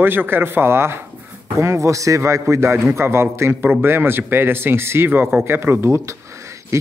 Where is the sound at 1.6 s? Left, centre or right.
Right.